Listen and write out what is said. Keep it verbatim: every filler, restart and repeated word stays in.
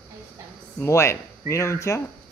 Ahí estamos. Bueno, mira mucha.